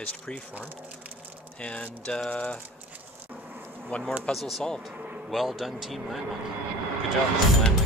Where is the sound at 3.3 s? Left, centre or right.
Right.